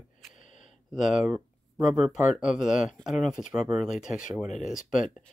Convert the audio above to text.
the rubber part of the, I don't know if it's rubber or latex or what it is, but